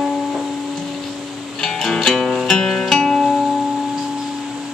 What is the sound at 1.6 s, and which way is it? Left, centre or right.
Music, centre.